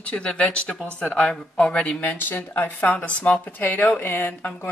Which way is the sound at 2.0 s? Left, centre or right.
Left.